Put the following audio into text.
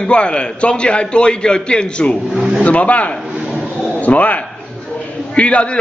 怪了，中间还多一个电阻，怎么办？怎么办？遇到这种。